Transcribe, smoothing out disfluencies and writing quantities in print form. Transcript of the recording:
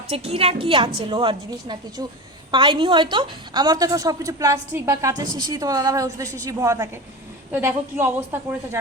কি না কি আছে, লোহার জিনিস না কিছু পাইনি হয়তো। আমার তো এখন সব কিছু প্লাস্টিক বা কাঁচের শিশি, তোমার দাদাভাই ওষুধের শিশি ভরা থাকে। তো দেখো কি অবস্থা করেছে।